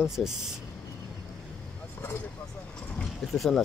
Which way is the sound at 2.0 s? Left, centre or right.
Left.